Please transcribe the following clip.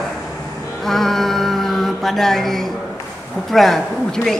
Pada ini kupra, ku culek.